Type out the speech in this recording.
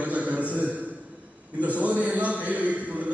பாஜக அரசு இந்த சோதனையெல்லாம் கையில் வைத்துக் கொண்டு.